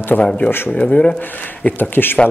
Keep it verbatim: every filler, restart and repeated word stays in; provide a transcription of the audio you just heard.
Tovább gyorsul jövőre. Itt a kisvállalatok.